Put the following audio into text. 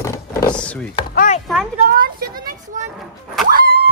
Sweet. All right, time to go on to the next one.